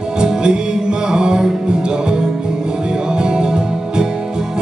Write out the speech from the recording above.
To leave my heart in the dark and muddy hall.